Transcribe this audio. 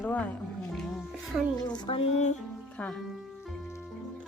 ด้วยโอ้โห ข้าวเหนียวกัน ค่ะ